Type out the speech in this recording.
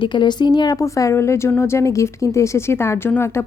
মেডিকেলের সিনিয়র আপুর ফেয়ারওয়েলের জন্য যে আমি গিফট কিনতে এসেছি তার জন্য একটা।